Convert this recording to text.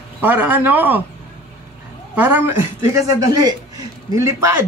Parang ano? Parang, teka sandali, nilipad.